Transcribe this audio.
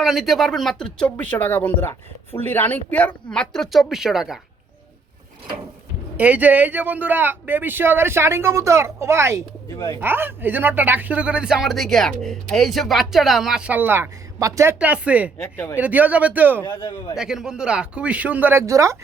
নিতে পারবেন মাত্র 2400 টাকা বন্ধুরা, fully running pair মাত্র 2400 টাকা। এই যে বন্ধুরা, বেবি সহকারে শাড়িং কবুতর। ও ভাই, হ্যাঁ, এই যে নটটা ডাক শুরু করে দিছে আমার দিকে। এই যে বাচ্চাটা মাশাল্লাহ, বাচ্চা একটা আছে, এটা দেওয়া যাবে তো? দেখেন বন্ধুরা, খুবই সুন্দর এক জোড়া।